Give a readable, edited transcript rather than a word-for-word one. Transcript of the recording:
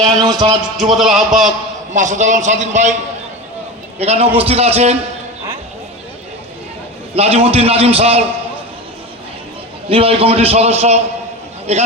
নারায়ণগঞ্জ থানা যুবদল আহ্বায়ক মাসুদ আলম স্বাধীন ভাই এখানে উপস্থিত আছেন। নাজিমুদ্দিন নাজিম স্যার, নির্বাহী কমিটির সদস্য। এখানে।